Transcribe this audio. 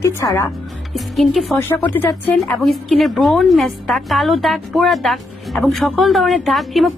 ছাড়া স্কিনকে ফর্সা করতে যাচ্ছেন এবং স্কিনের ব্রণ, মেস্তা, কালো দাগ, পোড়া দাগ এবং সকল ধরনের দাগ রিমুভ।